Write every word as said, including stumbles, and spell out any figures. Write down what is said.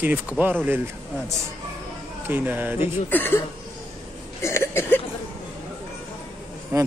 كاينين في كبار ولا لا؟ هانت كاينه هادي.